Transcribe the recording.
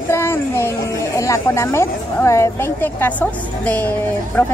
En la CONAMED 20 casos de